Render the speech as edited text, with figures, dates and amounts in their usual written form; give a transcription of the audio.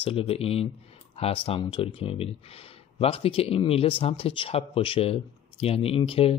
به این هست، همونطوری که می‌بینید. وقتی که این میله سمت چپ باشه، یعنی اینکه.